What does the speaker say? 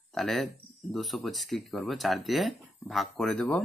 তাহলে 225কে কি করবো, 4 দিয়ে ভাগ করে দেব।